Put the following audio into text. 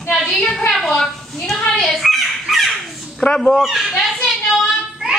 Now do your crab walk. You know how it is. Crab walk. That's it, Noah.